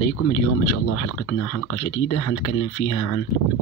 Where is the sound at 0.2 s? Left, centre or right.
Left.